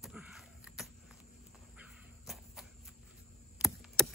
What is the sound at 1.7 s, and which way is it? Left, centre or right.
Cricket, centre.